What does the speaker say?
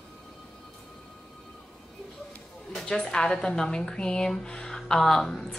We just added the numbing cream to